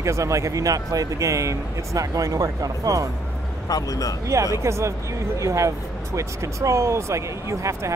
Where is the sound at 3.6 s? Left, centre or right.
Left.